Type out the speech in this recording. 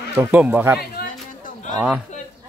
ต้องต้มบ่ครับ อ๋อ